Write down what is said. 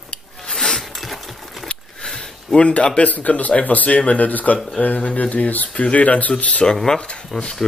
Und am besten könnt ihr es einfach sehen, wenn ihr das Püree dann sozusagen macht.